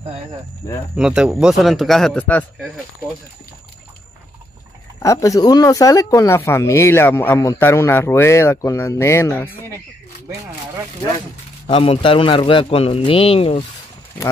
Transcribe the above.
No te, vos solo en tu casa te estás. Esas cosas. Ah, pues uno sale con la familia a montar una rueda con las nenas. Miren, ven a agarrar su A montar una rueda con los niños.